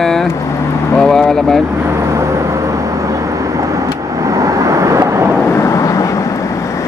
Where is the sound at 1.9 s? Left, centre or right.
Right.